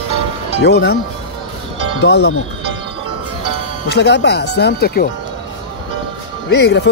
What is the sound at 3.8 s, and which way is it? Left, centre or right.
Speech, left.